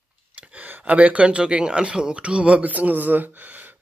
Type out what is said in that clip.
Aber ihr könnt so gegen Anfang Oktober, beziehungsweise